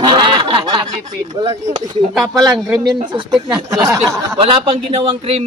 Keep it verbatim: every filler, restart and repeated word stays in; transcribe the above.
Walang ipin. Walang ipin. Mukha pa lang, krimen suspect na. Suspect. Wala pang ginawang krimen.